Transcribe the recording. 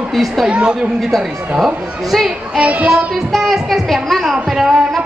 Flautista y no de un guitarrista? Sí, el flautista es que es mi hermano, pero no.